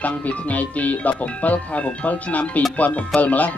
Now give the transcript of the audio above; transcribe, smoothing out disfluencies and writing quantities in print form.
តាំងពីថ្ងៃទី17ខែ7ឆ្នាំ2007ម្ល៉េះ។